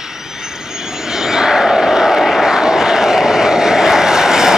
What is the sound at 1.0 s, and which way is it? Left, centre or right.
Vehicle, centre.